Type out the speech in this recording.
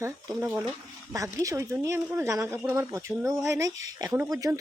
হ্যাঁ, তোমরা বলো। ভাগ্যিস ওই জন্যই আমি কোনো জামা কাপড় আমার পছন্দও হয় নাই এখনও পর্যন্ত।